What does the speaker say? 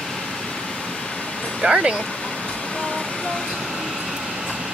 Darting.